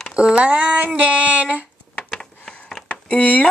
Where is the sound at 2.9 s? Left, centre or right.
Left.